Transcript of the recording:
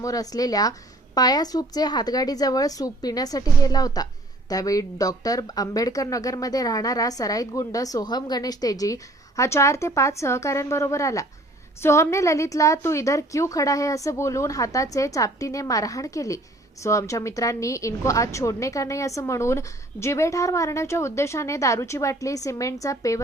समोर असलेल्या पाया सूपचे हातगाडीजवळ सूप पिण्यासाठी गेला होता. त्यावेळी डॉक्टर आंबेडकर नगरमध्ये राहणारा सराईत गुंड सोहम गणेश तेजी हा 4 ते 5 सहकाऱ्यांबरोबर आला. सोहमने ललितला "तू इधर क्यू खडा है" असं बोलून हाताचे चापटीने मारहाण केली. सोहमच्या मित्रांनी "इनको आज छोडने का नाही" असं म्हणून जिवेठार मारण्याच्या उद्देशाने दारूची बाटली, सिमेंटचा पेवर.